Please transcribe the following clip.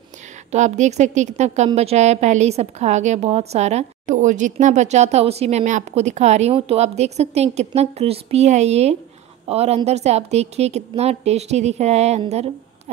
तो आप देख सकते हैं कितना कम बचा है, पहले ही सब खा गया बहुत सारा। तो वो जितना बचा था उसी में मैं आपको दिखा रही हूँ। तो आप देख सकते हैं कितना क्रिस्पी है ये, और अंदर से आप देखिए कितना टेस्टी दिख रहा है अंदर।